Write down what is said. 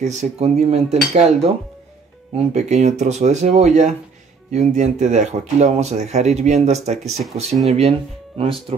Que se condimente el caldo, un pequeño trozo de cebolla y un diente de ajo. Aquí la vamos a dejar hirviendo hasta que se cocine bien nuestro